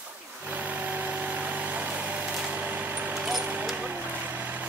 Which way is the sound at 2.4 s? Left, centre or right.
Right.